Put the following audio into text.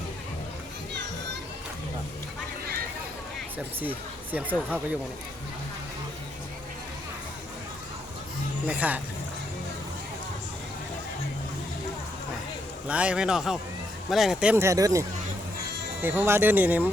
ครับ เซียมซีเสี่ยงโชคเฮาก็อยู่หม่องนี้ แม่ค้า หลายพี่น้องเฮา มาแลงนี่เต็มแท้เดินนี่ นี่ผมว่าเดินนี่นี่